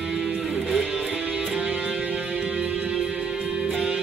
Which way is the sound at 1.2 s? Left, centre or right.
Right.